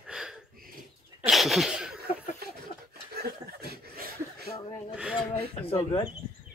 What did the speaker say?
Oh man, that's a lot of icing. So good?